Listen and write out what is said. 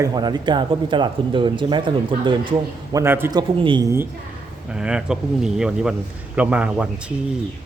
หอนาฬิกาก็มีตลาดคนเดินใช่ไหมถนนคนเดินช่วงวันอาทิตย์ก็พรุ่งนี้ ก็พรุ่งนี้วันนี้วันเรามาวันที่